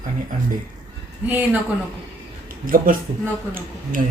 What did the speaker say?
आणि अंडे. हे नको नको. गप्प बस तू. नको नको. नाही.